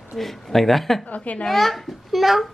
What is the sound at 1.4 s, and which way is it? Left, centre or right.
A child's voice, centre.